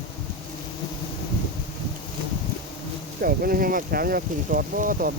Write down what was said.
เจ้าเพิ่นยังมักถามอยู่ว่าขึ้นตอดบ่ ตอด